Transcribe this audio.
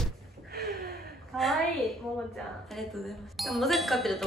かわいい、ももちゃん。ありがとうございます。でもモザイクかかってると。